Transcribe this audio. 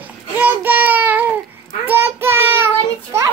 Gaga. Gaga.